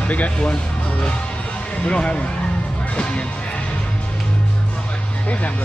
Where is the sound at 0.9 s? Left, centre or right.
Left.